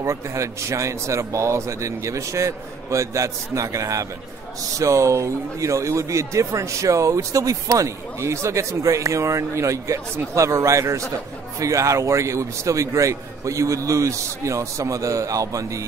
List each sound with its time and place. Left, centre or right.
0.0 s speech: right